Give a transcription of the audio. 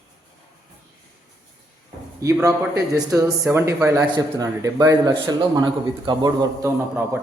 ఈ property just 75 lakhs చెప్తున్నాను. 75 లక్షల్లో మనకు విత్ కబోర్డ్ వర్క్తో ఉన్న ప్రాపర్టీ.